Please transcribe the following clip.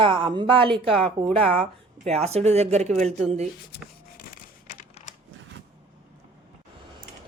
అంబాలిక కూడా వ్యాసుడి దగ్గరికి వెళ్తుంది.